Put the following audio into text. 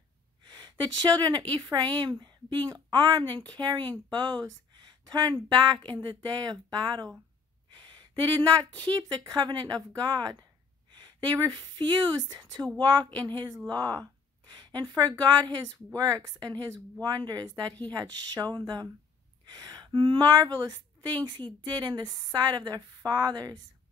The children of Ephraim, being armed and carrying bows, turned back in the day of battle. They did not keep the covenant of God. They refused to walk in his law and forgot his works and his wonders that he had shown them. Marvelous things he did in the sight of their fathers.